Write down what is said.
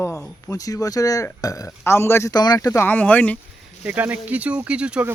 25 বছরের আম গাছে তেমন একটা তো আম হয়নি, এখানে কিছু কিছু চোখে।